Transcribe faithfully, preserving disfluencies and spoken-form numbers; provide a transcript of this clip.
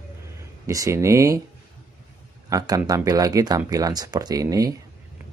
Di sini akan tampil lagi tampilan seperti ini.